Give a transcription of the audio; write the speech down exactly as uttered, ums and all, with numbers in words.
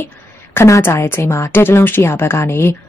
ခဏကြာတဲ့ချိန်မှာတဲတလုံးရှိရာဘက်ကနေ